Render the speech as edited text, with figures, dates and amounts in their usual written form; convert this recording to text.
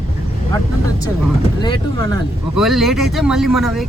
అటు నుండి వచ్చేది లేటు మనాలి. ఒకవేళ లేట్ అయితే మళ్ళీ మన.